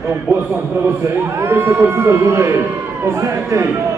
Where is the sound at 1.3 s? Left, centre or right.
Right.